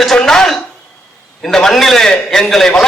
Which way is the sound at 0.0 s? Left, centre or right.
Centre.